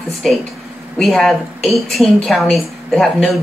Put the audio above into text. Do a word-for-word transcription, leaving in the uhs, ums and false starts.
The state. We have eighteen counties that have no